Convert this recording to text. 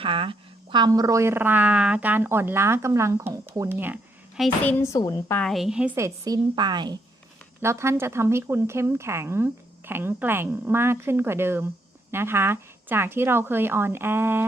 คะความโรยราการอ่อนล้ากำลังของคุณเนี่ยให้สิ้นสูญไปให้เสร็จสิ้นไป แล้วท่านจะทำให้คุณเข้มแข็งแข็งแกร่งมากขึ้นกว่าเดิมนะคะ จากที่เราเคยอ่อนแอ